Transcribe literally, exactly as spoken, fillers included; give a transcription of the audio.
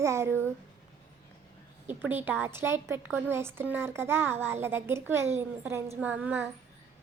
ఇప్పుడు ఈ torch light పెట్టుకొని వేస్తున్నారు కదా, వాళ్ళ దగ్గరికి వెళ్ళింది ఫ్రెండ్స్ మా అమ్మ.